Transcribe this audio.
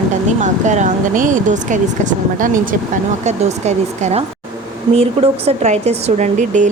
అంటుంది. మా అక్క రాగానే దోసకాయ తీసుకొచ్చింది అనమాట. నేను చెప్పాను, అక్క దోసకాయ తీసుకురా. మీరు కూడా ఒకసారి ట్రై చేసి చూడండి. డైలీ.